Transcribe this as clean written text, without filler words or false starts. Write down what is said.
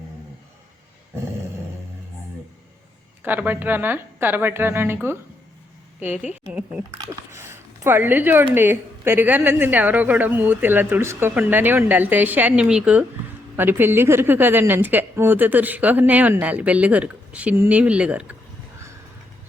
కరబట్రానా కరబట్రానా నీకు ఏది? పళ్ళు చూడండి, పెరుగన్నం తిని ఎవరో కూడా మూతి ఇలా తుడుచుకోకుండానే ఉండాలి. దేశాన్ని మీకు మరి పెళ్లి కొరకు కదండి, అందుకే మూత తుడుచుకోకుండానే ఉండాలి పెళ్లి కొరకు, చిన్ని పెళ్లి కొరకు.